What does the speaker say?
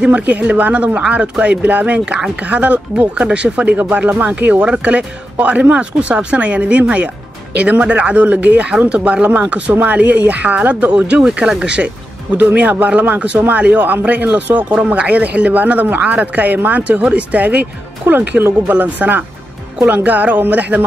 Markii xildhibaanada mucaaradku ay bilaabeen gacanka hadal, buuq ka dhashay fadhiga baarlamaanka iyo warar kale oo arrimahaas ku saabsan ayaan idiin haya. Ciidamo dharcadoo la geeyey xarunta baarlamaanka Soomaaliya iyo xaaladda oo jawi kala gashay. Gudoomiyaha baarlamaanka Soomaaliya oo amray in lasoo qoro magacyada xildhibaanada mucaaradka ee maanta hor istaagay kulankii lagu ballansanaa. Kulan gaara oo madaxda.